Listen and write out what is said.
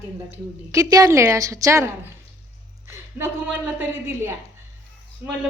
ठेवली. किती आणले अशा? चार. नको म्हणलं तरी दिल्या. म्हणलं.